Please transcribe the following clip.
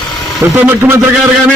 ఉప ముఖ్యమంత్రి గారు కానీ.